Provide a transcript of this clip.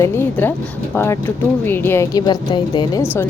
ಇದರ part 2 video ಆಗಿ ಬರ್ತಾ ಇದ್ದೇನೆ. ಸೊ.